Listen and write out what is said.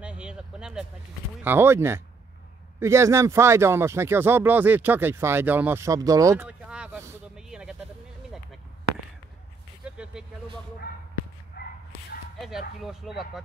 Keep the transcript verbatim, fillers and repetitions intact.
Nehéz, akkor nem lesz neki új. Hát hogyne? Ugye ez nem fájdalmas neki, az abla azért csak egy fájdalmasabb dolog. Hogyha ágaszkodom, meg ilyeneket, tehát minek neki? Kötőfékkel lovaglok, ezer kilós lovakat.